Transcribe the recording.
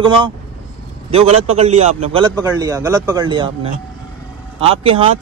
घुमाओ, देखो गलत पकड़ लिया आपने, गलत पकड़ लिया, गलत पकड़ लिया आपने। आपके हाथ।